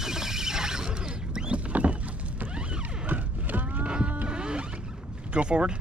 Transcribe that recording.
Go forward.